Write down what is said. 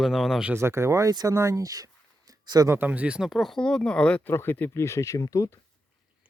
Вона вже закривається на ніч. Все одно там, звісно, прохолодно, але трохи тепліше, ніж тут.